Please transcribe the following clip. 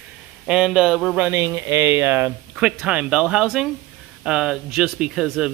And we're running a QuickTime bell housing just because of